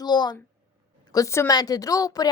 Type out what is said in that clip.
Консументи другого порядку.